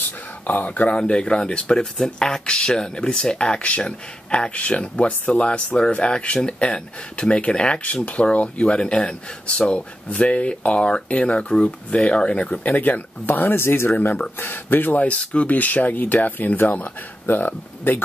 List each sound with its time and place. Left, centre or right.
0.5 s speech: left
12.6 s speech: left
14.4 s speech: left